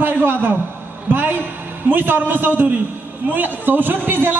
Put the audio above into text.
ভাই গো আদাব। ভাই, মুই চর্ম চৌধুরী, মুই 64 জেলা।